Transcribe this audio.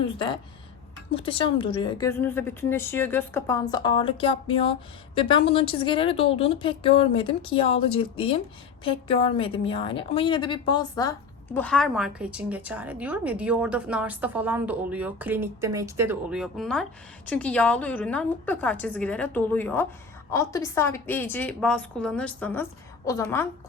Gözünüzde muhteşem duruyor. Gözünüzde bütünleşiyor. Göz kapağınıza ağırlık yapmıyor. Ve ben bunun çizgilere dolduğunu pek görmedim ki yağlı ciltliyim. Pek görmedim yani. Ama yine de bir bazla, bu her marka için geçerli. Diyorum ya, Dior'da, Nars'ta falan da oluyor. Clinique'de, MAC'de de oluyor bunlar. Çünkü yağlı ürünler mutlaka çizgilere doluyor. Altta bir sabitleyici baz kullanırsanız o zaman.